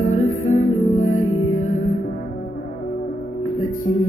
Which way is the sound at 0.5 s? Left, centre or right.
Left.